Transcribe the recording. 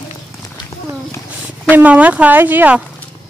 Mày mò mới khai gì à?